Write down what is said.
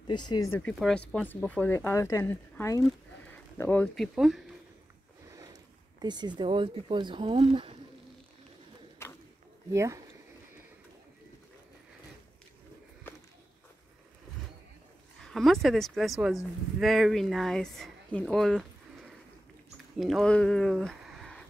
This is the people responsible for the Altenheim, the old people. This is the old people's home. Yeah. I must say this place was very nice in all.